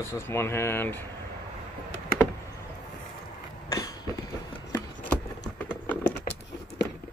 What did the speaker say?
This is one hand.